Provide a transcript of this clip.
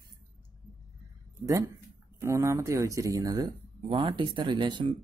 Then മൂന്നാമത്തെ ചോദിച്ചിരിക്കുന്നത്, what is the relation